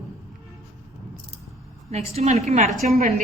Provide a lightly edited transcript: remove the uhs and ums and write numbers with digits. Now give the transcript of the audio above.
Next మనకి మరచంబండి.